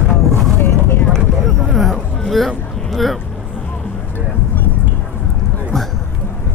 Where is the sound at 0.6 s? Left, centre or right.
Left.